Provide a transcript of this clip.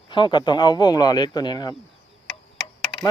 เฮาก็ต้องเอาวงล้อเหล็กตัวนี้นะครับ